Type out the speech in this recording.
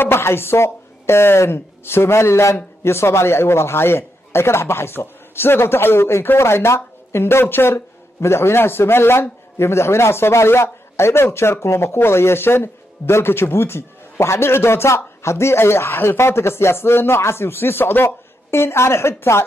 Baxayso Somaliland iyo Soomaaliya ay wada lahaayeen ay ka dhex baxayso. Sidoo kalete waxay ka warhaynaa in dhowr jeer madaxweynaha Somaliland iyo madaxweynaha Soomaaliya ay dhowr jeer kulamo ku wada yeesheen dalka Jabuuti. Waxaa dhici doonta haddii ay xilfaatanka siyaasadeed noocaasi uu sii socdo in aanay xitaa.